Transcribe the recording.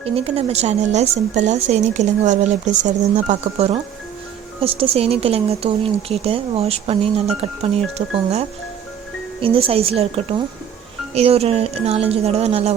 இன்றைக்கி நம்ம சேனலில் சிம்பிளாக சேனைக்கிழங்கு வறுவல் எப்படி செய்கிறதுன்னு தான் பார்க்க போகிறோம். ஃபஸ்ட்டு சேனைக்கிழங்கு தோல் நீக்கிட்டு வாஷ் பண்ணி நல்லா கட் பண்ணி எடுத்துக்கோங்க. இந்த சைஸில் இருக்கட்டும். இது ஒரு 4-5 தடவை நல்லா